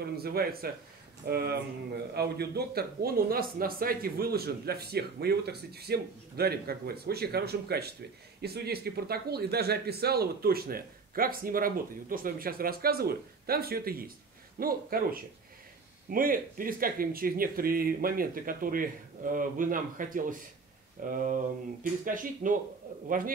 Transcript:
Называется «Аудиодоктор». Он у нас на сайте выложен для всех. Мы его, так сказать, всем дарим, как говорится, в очень хорошем качестве. И судейский протокол, и даже описал его точно, как с ним работать. Вот то, что я вам сейчас рассказываю, там все это есть. Ну, короче, мы перескакиваем через некоторые моменты, которые бы нам хотелось перескочить, но важнее.